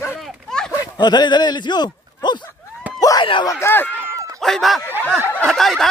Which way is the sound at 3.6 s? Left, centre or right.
Left.